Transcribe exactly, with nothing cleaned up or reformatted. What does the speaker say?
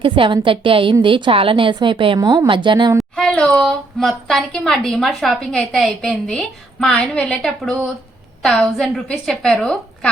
Seven thirty అయింది. చాలా నీరసం అయిపోయాము మధ్యాహ్నం. హలో, మొత్తానికి మా డీమార్ట్ షాపింగ్ అయితే అయిపోయింది. మా ఆయన వెళ్ళేటప్పుడు థౌజండ్ రూపీస్ చెప్పారు.